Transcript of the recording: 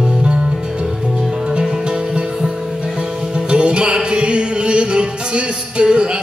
Oh, my dear little sister, I